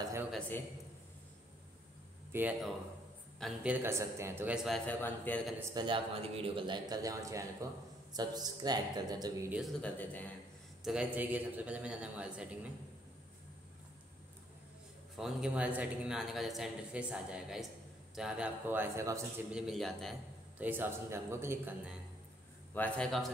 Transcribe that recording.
Wifi को कैसे pair unpair कर सकते हैं। तो गाइस वाईफाई को अनपेयर करने से पहले आप हमारी वीडियो को लाइक कर दें और चैनल को सब्सक्राइब कर दें। तो वीडियो शुरू कर देते हैं। तो गाइस देखिए, सबसे पहले मैं जाना है मोबाइल सेटिंग में। फ़ोन के मोबाइल सेटिंग में आने का जैसा इंटरफेस आ जाएगा इस, तो यहाँ पे आपको वाईफाई का ऑप्शन सिंपली मिल जाता है। तो इस ऑप्शन पे हमको क्लिक करना है। वाईफाई का ऑप्शन।